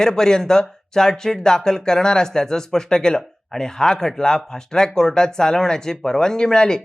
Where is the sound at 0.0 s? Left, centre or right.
Centre.